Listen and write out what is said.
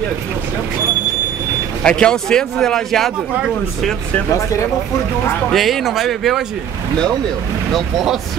Aqui é o centro de Lajeado. Nós queremos furdunço. E aí, não vai beber hoje? Não, meu, não posso.